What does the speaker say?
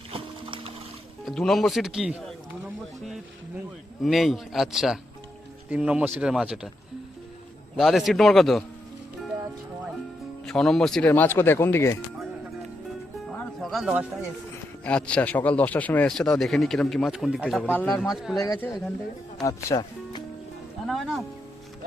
2 নম্বর seat কি? 2 নম্বর seat নেই। আচ্ছা, 3 নম্বর সিটের মাছ এটা। দাদাদের সিট নম্বর কত? 6 নম্বর সিটের মাছ কোথায়, কোন দিকে? সকাল 10টায় এসছে। আচ্ছা, সকাল 10টার সময় এসছে। তাও দেখে নি কিরম কি মাছ, কোন দিক থেকে যাবো। পাল্লার মাছ খুলে গেছে এখান থেকে। আচ্ছা। না না।